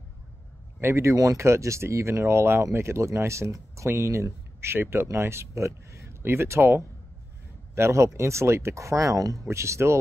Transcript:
Maybe do one cut just to even it all out, make it look nice and clean and shaped up nice, but leave it tall. That'll help insulate the crown, which is still a